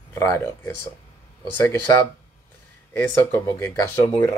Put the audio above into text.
Raro eso. O sea que ya eso como que cayó muy